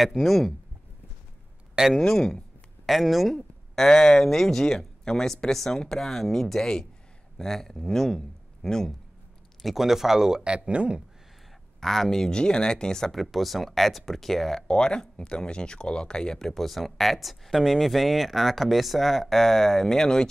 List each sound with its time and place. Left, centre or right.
0.0 s speech: centre
2.0 s speech: centre
2.9 s speech: centre
3.3 s speech: centre
9.8 s speech: centre
10.4 s speech: right
11.8 s speech: centre
12.3 s speech: left
13.0 s speech: centre
14.7 s speech: left
16.3 s speech: centre